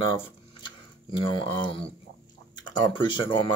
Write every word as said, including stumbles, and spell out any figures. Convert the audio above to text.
Enough. You know, um, I appreciate all my